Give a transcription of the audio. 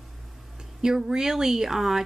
You're really